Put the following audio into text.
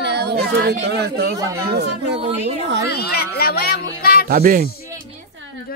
Es suscriptora de Estados Unidos. La voy a buscar. ¿Está bien?